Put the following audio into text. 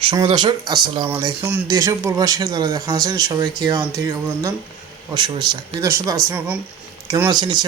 দর্শক, আসসালামু আলাইকুম। দেশ ও প্রবাসে যারা দেখা আছেন সবাইকে আন্তরিক অভিনন্দন ও শুভেচ্ছা। প্রিয় দর্শক, আসসালামু আলাইকুম। কেমন আছেন?